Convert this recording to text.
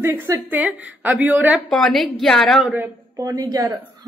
देख सकते हैं अभी हो रहा है 10:45 हो रहा है, 10:45।